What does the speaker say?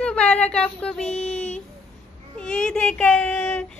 मुबारक आपको भी। ईद है कल।